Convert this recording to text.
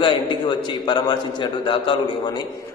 ఇంటికి వచ్చి పరామర్శించినట్టు దాఖలాలు లేవని.